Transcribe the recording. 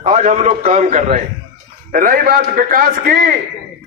आज हम लोग काम कर रहे हैं। रही बात विकास की,